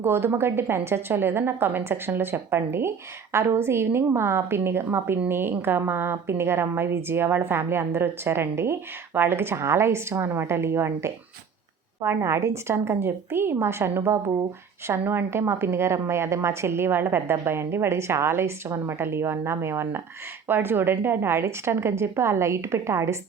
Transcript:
గోధుమ గడ్డి పెంచచ్చో లేదో నాకు కామెంట్ సెక్షన్లో చెప్పండి. ఆ రోజు ఈవినింగ్ మా పిన్ని ఇంకా మా పిన్ని గారు అమ్మాయి విజయ వాళ్ళ ఫ్యామిలీ అందరూ వచ్చారండి. వాళ్ళకి చాలా ఇష్టం అనమాట లియో అంటే. వాడిని ఆడించడానికి అని చెప్పి మా షన్నుబాబు, షన్ను అంటే మా పిన్నిగారు అమ్మాయి, అదే మా చెల్లి వాళ్ళ పెద్ద అబ్బాయి అండి. వాడికి చాలా ఇష్టం అనమాట లియో అన్న మేమన్నా. వాడు చూడండి వాడిని ఆడించడానికి అని చెప్పి ఆ లైట్ పెట్టి ఆడిస్తున్నాడు.